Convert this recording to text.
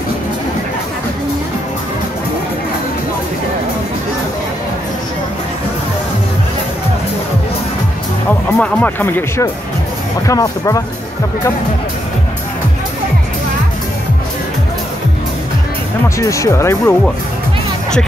I might come and get a shirt. I'll come after, brother. Come, come, come. How much is a shirt? Are they real or what? Check.